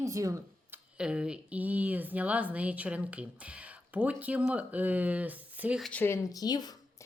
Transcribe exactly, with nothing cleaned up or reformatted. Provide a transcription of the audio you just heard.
Е, І зняла з неї черенки. Потім е, з цих черенків.